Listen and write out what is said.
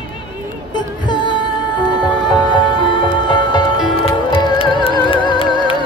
Ikaw.